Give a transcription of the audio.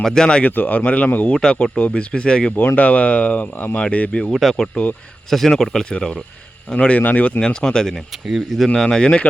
ಮಧ್ಯಾಹ್ನ ಆಗಿತ್ತು. ಅವ್ರ ಮನೇಲಿ ನಮಗೆ ಊಟ ಕೊಟ್ಟು, ಬಿಸಿ ಬಿಸಿಯಾಗಿ ಬೋಂಡ ಮಾಡಿ ಊಟ ಕೊಟ್ಟು, ಸಸಿನೂ ಕೊಟ್ಟು ಕಳಿಸಿದ್ರು ಅವರು. ನೋಡಿ, ನಾನು ಇವತ್ತು ನೆನೆಸ್ಕೊತಾ ಇದ್ದೀನಿ. ಇದನ್ನು ನಾನು ಏನಕ್ಕೆ.